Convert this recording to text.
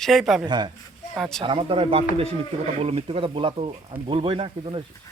সেই পাবে। হ্যাঁ। আচ্ছা। আর আমার দ্বারা বাড়তে বেশি মিথ্যে কথা বলবো, মিথ্যে কথা বলা তো আমি বলবোই না, কি জন্য।